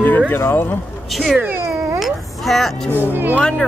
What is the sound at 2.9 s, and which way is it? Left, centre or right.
Speech, right.